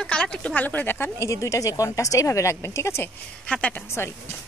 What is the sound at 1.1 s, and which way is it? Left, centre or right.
Speech, left.